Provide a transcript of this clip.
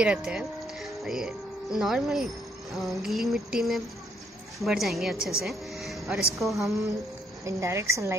रहते हैं और ये नॉर्मल गीली मिट्टी में बढ़ जाएंगे अच्छे से। और इसको हम इनडायरेक्ट सनलाइट।